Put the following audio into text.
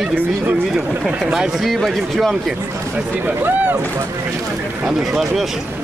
Видим, видим, видим. Спасибо, девчонки. Спасибо. Андрюш, возьмешь?